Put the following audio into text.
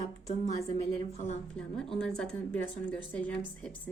Yaptığım malzemelerim falan filan var. Onları zaten biraz sonra göstereceğim size hepsini.